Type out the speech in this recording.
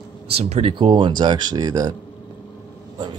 Some pretty cool ones actually that, let me